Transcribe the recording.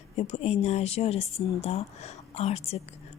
Ve bu enerji arasında artık.